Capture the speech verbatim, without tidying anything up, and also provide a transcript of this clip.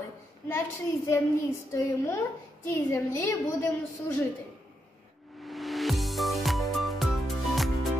На чиїй землі стоїмо, тій землі будемо служити.